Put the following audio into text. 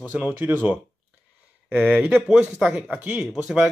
Você não utilizou. E depois que está aqui, você vai